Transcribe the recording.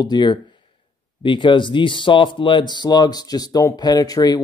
Deer, because these soft lead slugs just don't penetrate